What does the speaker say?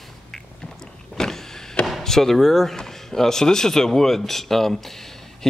So the rear, so this is the woods. He